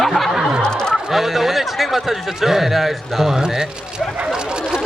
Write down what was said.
아, 맞다. 오늘 진행 맡아주셨죠? 네, 알겠습니다. 고마워요. 네.